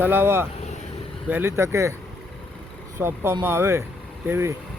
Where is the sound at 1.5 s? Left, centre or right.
Right.